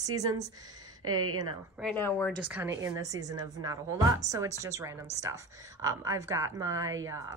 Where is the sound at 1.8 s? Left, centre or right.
Centre.